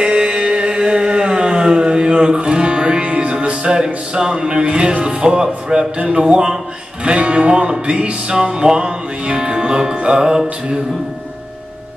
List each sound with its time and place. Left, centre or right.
0.0 s music: right
3.3 s music: right
3.8 s music: right
5.9 s music: right
6.2 s speech: right
7.1 s music: right
8.3 s music: right